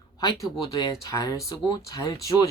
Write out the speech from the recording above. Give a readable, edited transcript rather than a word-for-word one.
화이트보드에 잘 쓰고 잘 지워질.